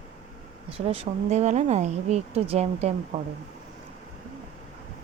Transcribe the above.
আসলে সন্ধেবেলা না হেভি একটু জ্যাম ট্যাম পড়ে।